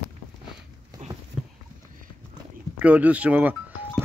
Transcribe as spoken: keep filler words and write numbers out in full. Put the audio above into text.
Gördüyünüz kimi baba.